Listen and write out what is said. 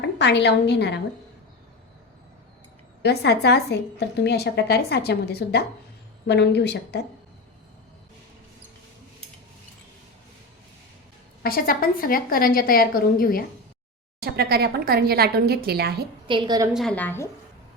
आपण पाणी लावून घेणार आहोत. किंवा साचा असेल तर तुम्ही अशा प्रकारे साच्यामध्ये सुद्धा बनवून घेऊ शकतात. अशाच आपण सगळ्या करंज्या तयार करून घेऊया. अशा प्रकारे आपण करंज्या लाटून घेतलेल्या आहेत. तेल गरम झालं आहे.